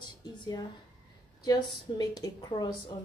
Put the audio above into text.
Easier. Just make a cross on.